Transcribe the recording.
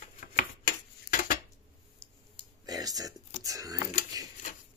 There's the tank.